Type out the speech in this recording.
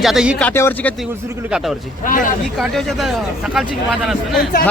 आता ही काट्यावरची का ती दुसरी कुठली काट्यावरची? ही काट्याची आता सकाळची बाजार असते ना.